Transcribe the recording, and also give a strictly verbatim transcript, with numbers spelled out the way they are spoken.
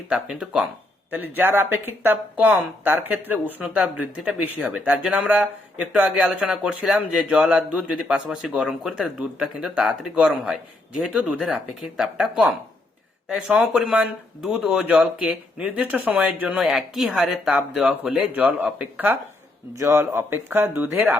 তাপ কিন্তু কম। তাহলে যার আপেক্ষিক তাপ কম, তার ক্ষেত্রে উষ্ণতা বৃদ্ধিটা বেশি হবে। তার জন্য আমরা একটু আগে আলোচনা করছিলাম যে জল আর দুধ যদি পাশাপাশি গরম করি, তাহলে দুধটা কিন্তু তাড়াতাড়ি গরম হয়, যেহেতু দুধের আপেক্ষিক তাপটা কম। তাই সমপরিমাণ দুধ ও জলকে নির্দিষ্ট সময়ের জন্য একই হারে তাপ দেওয়া হলে জল অপেক্ষা জল অপেক্ষা দুধের।